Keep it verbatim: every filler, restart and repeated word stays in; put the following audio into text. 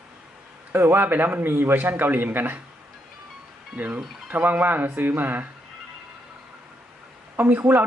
เออว่าไปแล้วมันมีเวอร์ชั่นเกาหลีเหมือนกันนะ เดี๋ยวถ้าว่างๆก็ซื้อมา เอามีคู่เรา